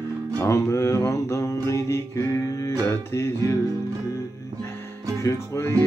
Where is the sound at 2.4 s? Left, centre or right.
Left.